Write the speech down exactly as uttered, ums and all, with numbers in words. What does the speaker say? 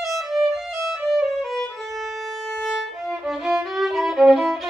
(no speech)